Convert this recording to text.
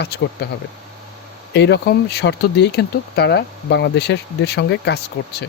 কাজ করতে হবে। এই রকম শর্ত দিয়েই কিন্তু তারা বাংলাদেশের সঙ্গে কাজ করছে।